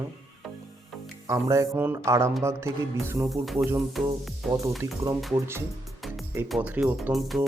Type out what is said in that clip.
আমরা এখন আরামবাগ থেকে বিষ্ণুপুর পর্যন্ত পথ অতিক্রম করছি। এই পথটি অত্যন্ত